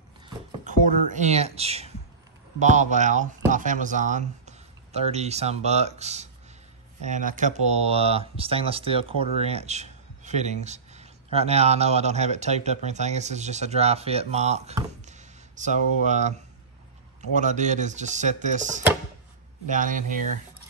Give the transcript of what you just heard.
Quarter inch ball valve off Amazon, 30 some bucks, and a couple stainless steel quarter inch fittings. Right now I know I don't have it taped up or anything. This is just a dry fit mock. So what I did is just set this down in here.